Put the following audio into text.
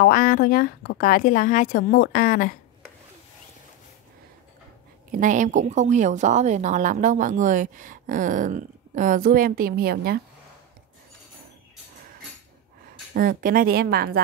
6A thôi nhá. Có cái thì là 2.1A này. Cái này em cũng không hiểu rõ về nó lắm đâu mọi người, giúp em tìm hiểu nhá. Cái này thì em bán giá.